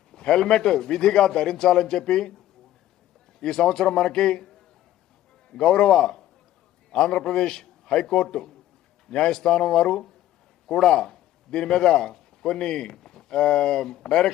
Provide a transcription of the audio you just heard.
Helmet విధిగా ధరించాలని చెప్పి ఈ సంవత్సరం మనకి గౌరవ ఆంధ్రప్రదేశ్ హైకోర్టు న్యాయస్థానం వారు కూడా దీని మీద కొన్ని డైరెక్షన్.